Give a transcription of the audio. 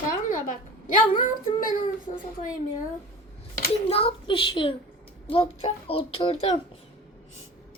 Tamam da bak. Ya ne yaptım ben anasını satayım ya. Ben ne yapmışım? Nokta oturdum.